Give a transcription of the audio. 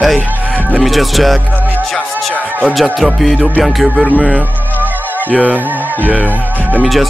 Hey, let me just check. Ho già troppi dubbi anche per me. Yeah. Let me just